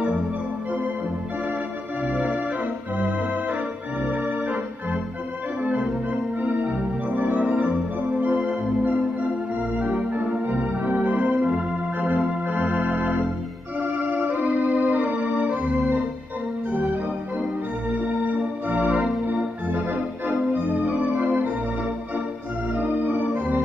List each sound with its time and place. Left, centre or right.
3.0 s organ: right
5.6 s organ: right
22.8 s organ: right